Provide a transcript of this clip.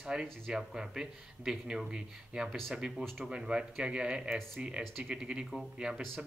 सारी चीज़ें आपको यहाँ पे देखनी होगी। यहाँ पे सभी पोस्टों को इन्वाइट किया गया है, SC ST category को यहाँ पे।